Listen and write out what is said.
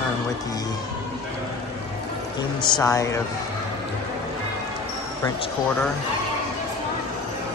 I'm with the inside of French Quarter.